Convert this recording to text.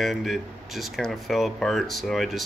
it just kind of fell apart, so I just